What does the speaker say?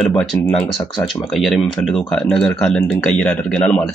ልባችን እንድናንቀሳቀሳቸው፣ መቀየር የምንፈልገው ነገር ካለ እንድንቀይር ያደርገናል ማለት ነው።